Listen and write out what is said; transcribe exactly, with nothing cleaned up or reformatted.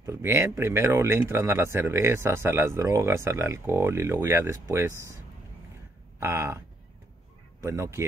Pues bien, primero le entran a las cervezas, a las drogas, al alcohol y luego ya después, ah, pues no quieren.